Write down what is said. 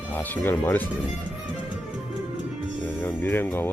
다 신경을 많이 써야 됩니다. 예, 미련과.